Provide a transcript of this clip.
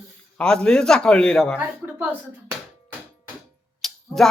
आज लय झाकाळले का? काल कुठं पाऊस होता?